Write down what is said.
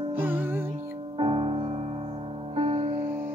On you.